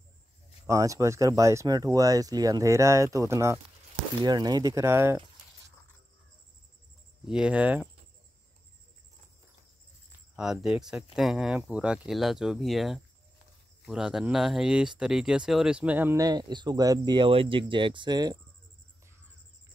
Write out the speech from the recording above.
5:22 हुआ है, इसलिए अंधेरा है तो उतना क्लियर नहीं दिख रहा है। ये है, आप देख सकते हैं पूरा केला जो भी है पूरा गन्ना है ये इस तरीके से। और इसमें हमने इसको गैप दिया हुआ है जिग जैग से।